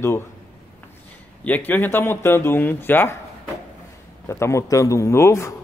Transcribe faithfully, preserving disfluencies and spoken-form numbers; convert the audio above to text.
E aqui hoje a gente tá montando um já. Já tá montando um novo.